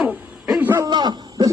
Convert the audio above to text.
ইনশাল্লাহ।